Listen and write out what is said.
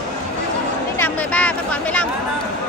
Linh Đàm 13, Văn Quán 15.